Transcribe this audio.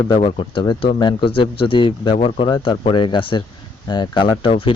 ব্যবহার করতে হবে। তো ম্যানকোজেব যদি ব্যবহার করা হয় তারপরে গাছের কালারটাও ফিরে।